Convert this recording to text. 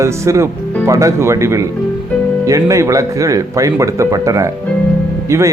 சிறு படகு வடிவில் எண்ணெய் விளக்குகள் பயன்படுத்தப்பட்டன. இவை.